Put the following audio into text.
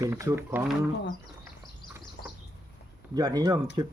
เป็นชุดของ ยอดนิยมชุด